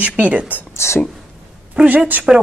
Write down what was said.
Inspira-te. Sim. Projetos para o